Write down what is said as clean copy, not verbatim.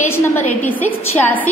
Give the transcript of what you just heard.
Page number 86, 86।